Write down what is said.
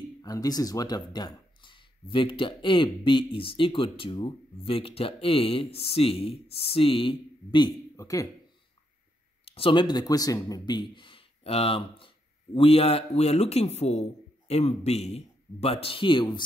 And this is what I've done. Vector AB is equal to vector ACCB. Okay. So maybe the question may be, we are looking for MB, but here we've